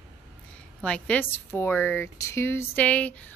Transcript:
Like this for Tuesday.